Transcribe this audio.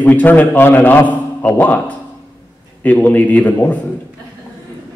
We turn it on and off a lot, it will need even more food.